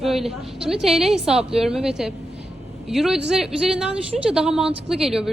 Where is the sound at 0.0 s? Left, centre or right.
Centre.